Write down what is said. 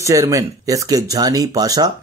Chairman SK Jani Pasha,